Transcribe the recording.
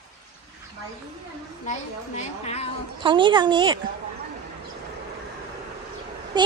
ไหนไหนหาเอา ทางนี้ทางนี้